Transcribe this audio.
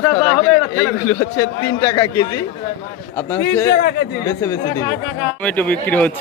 এইগুলো হচ্ছে 3 টাকা কেজি, আপনার হচ্ছে বেছে বেছে দিবে। টমেটো বিক্রি হচ্ছে।